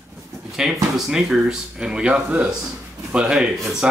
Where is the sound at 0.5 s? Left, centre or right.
Centre.